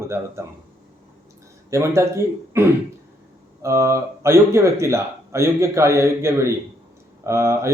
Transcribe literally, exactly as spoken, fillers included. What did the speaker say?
उदारतम. ते म्हणतात की अ, अयोग्य व्यक्तीला अयोग्य काळी, अयोग्य वेळी. अ,